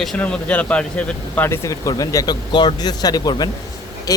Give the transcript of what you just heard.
মধ্যে যারা পার্টিসিপেট করবেন, যে একটা গর্জিয়াস শাড়ি পরবেন।